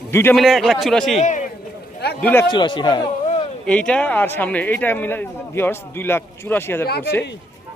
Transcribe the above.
দুইটা মিলে 1,84,000, 2,84,000। হ্যাঁ, এইটা আর সামনে এইটা মিলে ভিউয়ার্স 2,84,000 পড়ছে।